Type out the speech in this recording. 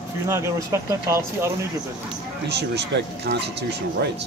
If you're not going to respect my policy, I don't need your business. You should respect the constitutional rights.